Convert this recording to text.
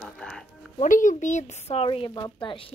About that. What do you mean sorry about that?